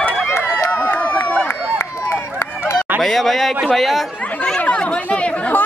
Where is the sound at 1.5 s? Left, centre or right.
Left.